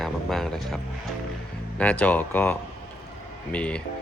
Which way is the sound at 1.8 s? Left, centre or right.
Centre.